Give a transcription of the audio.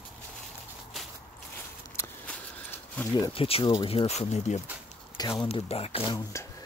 I'm gonna get a picture over here for maybe a calendar background.